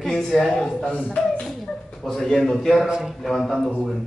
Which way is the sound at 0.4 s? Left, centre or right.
Centre.